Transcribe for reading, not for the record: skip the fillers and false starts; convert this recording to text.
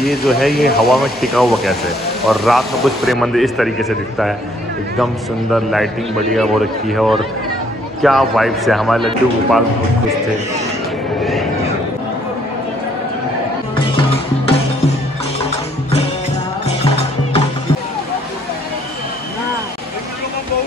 ये जो है ये हवा में टिका हुआ कैसे है। और रात में कुछ प्रेम मंदिर इस तरीके से दिखता है, एकदम सुंदर लाइटिंग बढ़िया हो रखी है और क्या वाइब्स है। हमारे लड्डू गोपाल बहुत खुश थे।